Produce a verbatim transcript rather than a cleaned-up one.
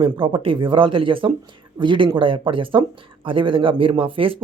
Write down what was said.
మేము ప్రాపర్టీ వివరాలు తెలియజేస్తాం, విజిటింగ్ కూడా ఏర్పాటు చేస్తాం. అదేవిధంగా మీరు మా ఫేస్బుక్.